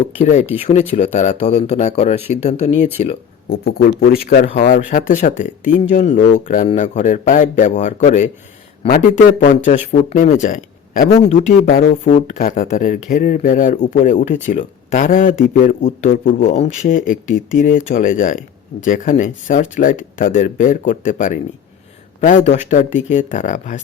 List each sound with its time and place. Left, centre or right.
0.2 s speech: left
3.5 s a man's voice: left
11.1 s a man's voice: left